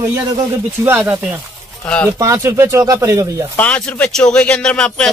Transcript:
भैया देखो कि बिछुआ आ जाते हैं। हाँ। ये 5 रुपए चौका पड़ेगा भैया। 5 रुपए चौके के अंदर में आपको।